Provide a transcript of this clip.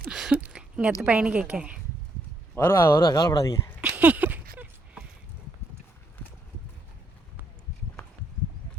எங்கள் அத்தை பையனு கேட்க. வருவா வருவா, கவலைப்படாதீங்க.